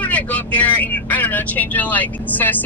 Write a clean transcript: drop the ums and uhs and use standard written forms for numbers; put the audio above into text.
Want to go up there and, I don't know, change it like so.